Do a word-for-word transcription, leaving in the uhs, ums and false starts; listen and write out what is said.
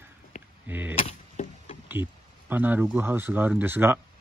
えー、立派なログハウスがあるんですが。